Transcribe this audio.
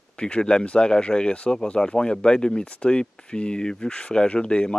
Puis que j'ai de la misère à gérer ça, parce que dans le fond, il y a bien d'humidité, puis vu que je suis fragile des mains,